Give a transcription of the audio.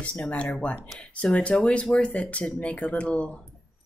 No matter what. So it's always worth it to make a little